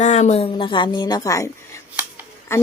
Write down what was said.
น้าเมืองนะคะอันนี้นะคะ